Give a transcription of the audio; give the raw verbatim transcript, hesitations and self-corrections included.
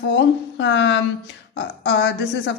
Form, um, uh, uh, this is of.